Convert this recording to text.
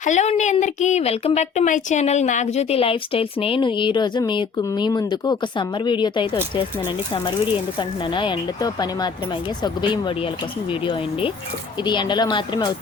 Hello అండి అందరికీ, welcome back to my channel Nagajyothi life styles. నేను ఈరోజు మీకు మీ ముందుకు ఒక సమ్మర్ వీడియోతో అయితే వచ్చేస్తున్నానండి. సమ్మర్ వీడియో ఎందుకంటున్నానా, ఎండతో పని మాత్రమే అయ్యే సగ్గుబియ్యం వడియాల కోసం వీడియో అండి. ఇది ఎండలో మాత్రమే.